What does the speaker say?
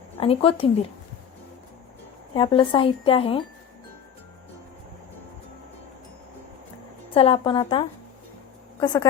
आणि कोथिंबीर. हे आपलं साहित्य आहे. चला आपण आता कसं.